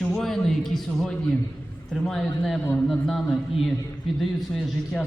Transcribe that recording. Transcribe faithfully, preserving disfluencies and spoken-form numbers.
Воїни, які сьогодні тримають небо над нами і віддають своє життя.